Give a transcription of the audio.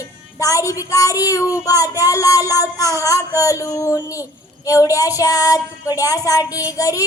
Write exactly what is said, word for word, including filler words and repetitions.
दारी भिकारी उभा, त्याला लावता हाकलूनी. एवढ्याशा तुकड्यासाठी गरीब.